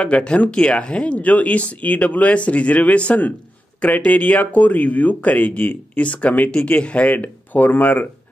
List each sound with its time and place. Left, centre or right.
0.0 s speech: centre